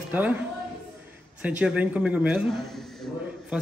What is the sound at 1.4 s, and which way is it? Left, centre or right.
A man's voice, centre.